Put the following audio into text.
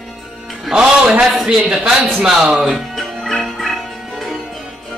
Oh, it has to be in defense mode!